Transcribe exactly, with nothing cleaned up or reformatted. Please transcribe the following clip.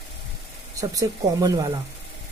सबसे कॉमन वाला।